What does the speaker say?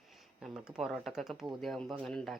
നമുക്ക് പൊറോട്ടക്കൊക്കെ പൂതിയാകുമ്പോൾ അങ്ങനെ ഉണ്ടാക്കി.